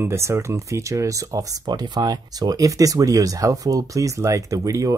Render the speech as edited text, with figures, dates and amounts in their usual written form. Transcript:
The certain features of Spotify. So if this video is helpful, please like the video.